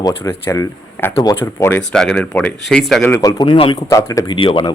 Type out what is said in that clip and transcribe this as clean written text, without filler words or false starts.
বছরের চ্যানেল, এত বছর পরে স্ট্রাগলের পরে, সেই স্ট্রাগলের গল্প নিয়েও আমি খুব তাড়াতাড়ি একটা ভিডিও বানাবো।